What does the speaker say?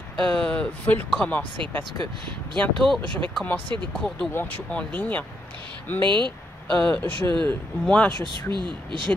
Veulent commencer, parce que bientôt je vais commencer des cours de Wantu en ligne, mais moi j'ai